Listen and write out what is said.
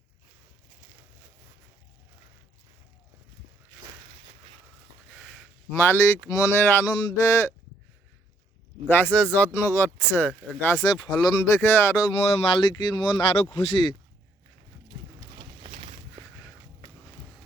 মালিক মনের আনন্দে গাছের যত্ন করছে, গাছে ফলন দেখে আরো মালিকের মন আরো খুশি।